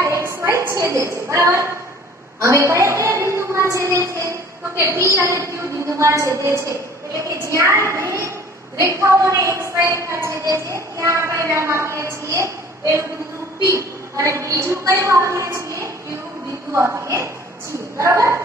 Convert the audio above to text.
XY છેદે છે, બરાબર? હવે કયા કયા બિંદુમાં છેદે છે? તો કે P અને Q બિંદુમાં છેદે છે. એટલે કે જ્યાં બે રેખાઓને XY રેખા છેદે છે ત્યાં આપણે નામ આપીએ છીએ પેલું બિંદુ P અને બીજું કયું આપીએ છીએ? Q બિંદુ આપીએ છીએ, બરાબર?